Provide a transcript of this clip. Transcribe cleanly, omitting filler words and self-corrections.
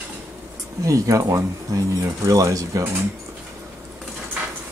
Hey, you got one. And you realize you've got one.